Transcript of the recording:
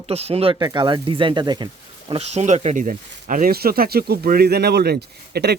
কত সুন্দর একটা কালার, ডিজাইনটা দেখেন, অনেক সুন্দর একটা ডিজাইন। আর রেঞ্জটা থাকছে খুব রিজনেবল রেঞ্জ। এটার।